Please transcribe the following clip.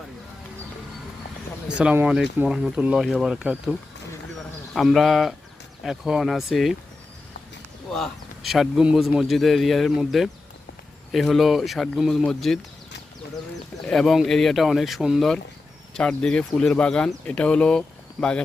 আসসালামু আলাইকুম রহমতুল্লাহি বারকাতু। আমরা এখন আছি ষাট গম্বুজ মসজিদের এরিয়ার মধ্যে। এ হলো ষাট গম্বুজ মসজিদ এবং এরিয়াটা অনেক সুন্দর, চারদিকে ফুলের বাগান। এটা হলো বাগেরহাট।